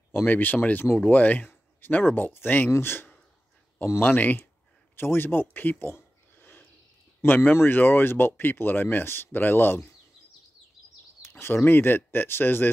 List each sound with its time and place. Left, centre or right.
0.1 s speech: left
4.9 s a sound: left
7.2 s speech: left
11.2 s speech: left